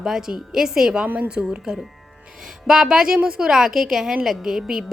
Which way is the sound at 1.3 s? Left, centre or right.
Centre.